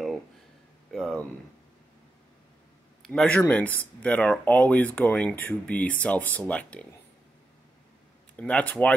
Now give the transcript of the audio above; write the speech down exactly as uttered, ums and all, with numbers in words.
Know, um, measurements that are always going to be self-selecting. And that's why